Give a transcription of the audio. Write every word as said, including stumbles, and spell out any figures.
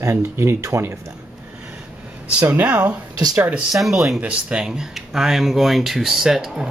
And you need twenty of them. So now, to start assembling this thing, I am going to set